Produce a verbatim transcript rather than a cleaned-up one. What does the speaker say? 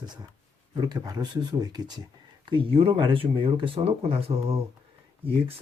사 이렇게 바로 쓸 수가 있겠지. 그 이유를 말해주면 이렇게 써놓고 나서 이엑스.